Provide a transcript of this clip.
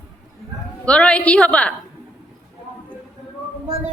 বড় হয়ে কি হবা?